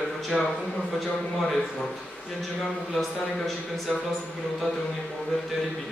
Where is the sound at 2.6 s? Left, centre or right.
Centre.